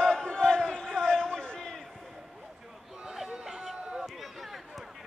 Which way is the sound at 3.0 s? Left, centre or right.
Centre.